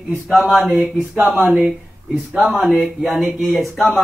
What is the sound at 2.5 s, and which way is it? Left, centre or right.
A man's voice, centre.